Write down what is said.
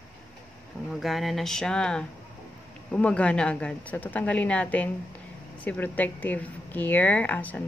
Gumagana na siya. Gumagana agad. So, tatanggalin natin si protective gear. Asan?